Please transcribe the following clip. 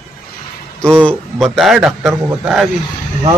तो बताया डॉक्टर को बताया अभी? हाँ।